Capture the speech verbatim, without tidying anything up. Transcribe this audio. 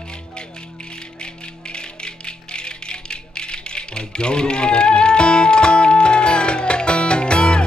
Vay gavurun adamları.